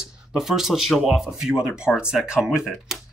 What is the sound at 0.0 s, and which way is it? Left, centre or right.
Speech, centre.